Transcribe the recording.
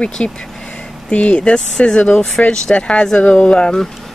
We keep this is a little fridge that has a little